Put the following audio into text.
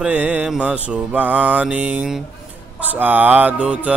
प्रेम सुबानी। साधु।